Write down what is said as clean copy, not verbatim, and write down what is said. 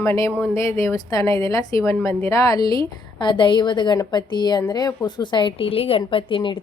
ಮನೆ ಮುಂದೆ ದೇವಸ್ಥಾನ ಇದೆಯಲ್ಲ, ಶಿವನ ಮಂದಿರ, ಅಲ್ಲಿ ದೈವದ ಗಣಪತಿ ಅಂದರೆ ಸೊಸೈಟಿಲಿ ಗಣಪತಿ.